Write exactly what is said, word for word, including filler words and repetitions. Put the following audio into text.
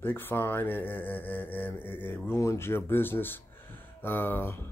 Big fine, and, and, and, and it ruins your business uh,